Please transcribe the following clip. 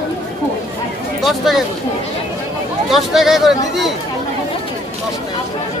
10 টাকা করে, 10 টাকা করে দিদি, 10 টাকা।